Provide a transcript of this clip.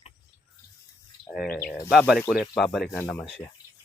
Eh, babalik ulit, babalik na naman siya.